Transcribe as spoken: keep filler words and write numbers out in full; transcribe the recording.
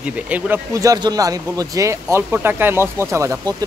দিবে। এগুলো পূজার জন্য আমি বলবো যে অল্প টাকায় মচমচা বাজার। প্রত্যেক।